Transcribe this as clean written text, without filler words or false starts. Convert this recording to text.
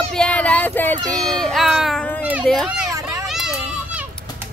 Pierdas el día. Ay, Dios.